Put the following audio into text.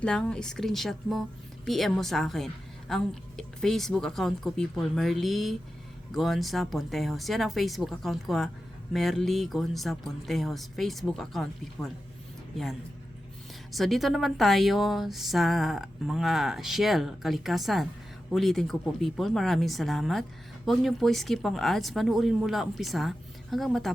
Lang, screenshot mo, PM mo sa akin. Ang Facebook account ko, people, Merly Gonza Pontejos. Yan ang Facebook account ko, ha. Merly Gonza Pontejos. Facebook account, people. Yan. So, dito naman tayo sa mga shell, kalikasan. Ulitin ko po, people, maraming salamat. Huwag niyo po skip ang ads. Panuorin mula umpisa hanggang matapos.